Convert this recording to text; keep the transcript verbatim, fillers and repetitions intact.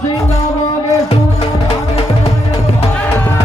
સિંગા વાગે.